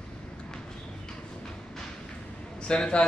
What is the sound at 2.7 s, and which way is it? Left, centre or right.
Speech, left.